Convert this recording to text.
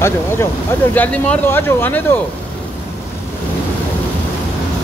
आ जाओ आ जाओ आ जाओ, जल्दी मार दो, आ जाओ, आने दो।